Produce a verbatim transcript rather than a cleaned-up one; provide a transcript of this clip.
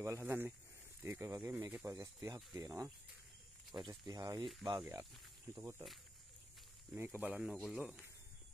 ගෙවල් හදන්නේ. ඒක වගේ මේකේ පර්චස් තිහක් තියෙනවා. පර්චස් තිහයි භාගයක්. එතකොට මේක බලන්න ඔයගොල්ලෝ.